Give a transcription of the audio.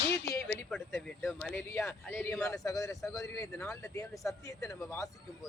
நீதியை வெளிப்படுத்த வேண்டும். அல்லேலூயா. பிரியமான சகோதர சகோதரிகளே, இந்த நாள்ல தேவனுடைய சத்தியத்தை நம்ம வாசிக்கும் போது.